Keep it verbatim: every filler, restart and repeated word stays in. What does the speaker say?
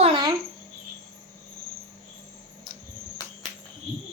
പോണേ.